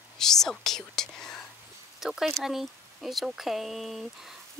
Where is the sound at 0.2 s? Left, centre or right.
Centre.